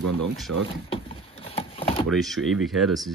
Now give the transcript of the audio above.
Gar nicht angeschaut. Oder ist schon ewig her, dass ich